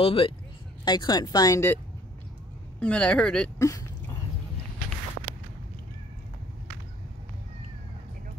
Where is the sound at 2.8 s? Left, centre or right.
Centre.